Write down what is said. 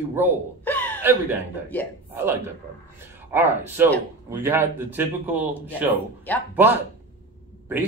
Roll every dang day. Yes. I like that part. All right, so we got the typical show. Yep. But